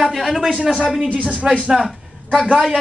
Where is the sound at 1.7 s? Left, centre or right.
Centre.